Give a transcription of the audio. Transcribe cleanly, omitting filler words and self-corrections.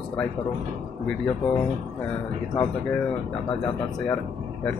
Subscribe करो, video को जितना हो सके ज़्यादा से ज़्यादा शेयर।